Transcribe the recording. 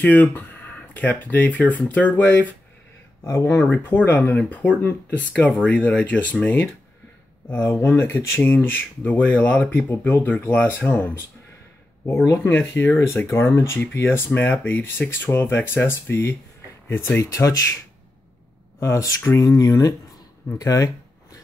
YouTube, Captain Dave here from Third Wave. I want to report on an important discovery that I just made, one that could change the way a lot of people build their glass helms. What we're looking at here is a Garmin GPSMAP 8612 XSV. It's a touch screen unit, okay?